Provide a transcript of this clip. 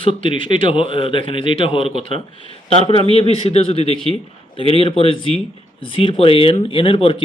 36, এটা দেখেন এই যে এটা হওয়ার কথা। তারপরে আমি এবিসিতে যদি দেখি, দেখেন এর পরে জি, জির পরে এন, এনের পর কি?